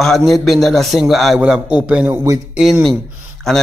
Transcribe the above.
Hadn't it been that a single eye would have opened within me, and I